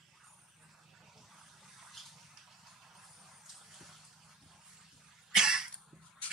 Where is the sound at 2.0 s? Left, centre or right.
Centre.